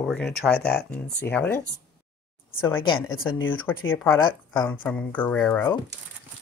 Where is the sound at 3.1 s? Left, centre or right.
Left.